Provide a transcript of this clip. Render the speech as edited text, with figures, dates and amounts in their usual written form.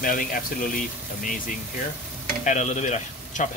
Smelling absolutely amazing here. Add a little bit of chopped